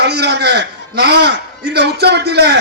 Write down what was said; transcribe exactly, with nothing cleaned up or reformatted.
அழுகுறாங்க. நான் இந்த உச்சவட்டியில.